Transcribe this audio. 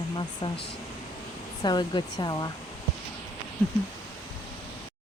Masaż całego ciała.